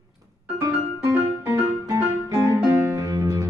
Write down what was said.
(no speech)